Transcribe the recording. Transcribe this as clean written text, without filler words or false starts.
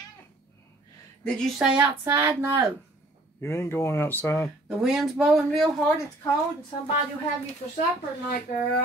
Did you say outside? No. You ain't going outside. The wind's blowing real hard. It's cold, and somebody will have you for supper tonight, girl.